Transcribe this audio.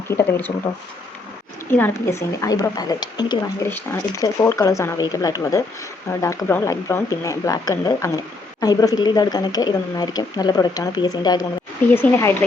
നോക്കിയിട്ടൊക്കെ മേടിച്ചോളൂ കേട്ടോ. ഇതാണ് PSCന്റെ eyebrow palette. എനിക്കിത് ഭയങ്കര ഇഷ്ടമാണ്. ഇതിൽ 4 കളേഴ്സാണ് അവൈലബിൾ ആയിട്ടുള്ളത്. Dark brown, light brown, പിന്നെ ബ്ലാക്ക് ഉണ്ട്. അങ്ങനെ ഐബ്രോ ഫില്ല് ചെയ്തെടുക്കാനൊക്കെ ഇത് നന്നായിരിക്കും. നല്ല പ്രൊഡക്റ്റാണ് PSCന്റെ ആയതുകൊണ്ട്. PSCന്റെ.